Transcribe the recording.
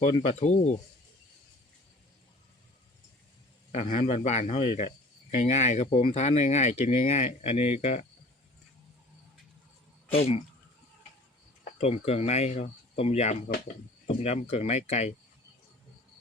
ป่นปลาทู อาหารบ้านๆเฮานี่แหละง่ายๆครับผมทานง่ายๆกินง่ายๆ อันนี้ก็ ต้มเครื่องในเนาะต้มยำครับผมต้มยำเครื่องในไก่